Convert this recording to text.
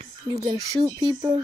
You can shoot people.